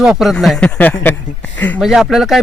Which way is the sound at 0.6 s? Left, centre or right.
Left.